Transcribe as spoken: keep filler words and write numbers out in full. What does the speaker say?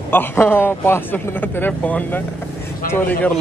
Password ना तेरे phone ने चोरी कर।